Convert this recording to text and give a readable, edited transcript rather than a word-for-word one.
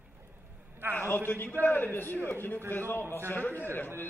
Ah, Anthony Goudal, bien sûr, qui nous présente l'ancien jockey, la journée.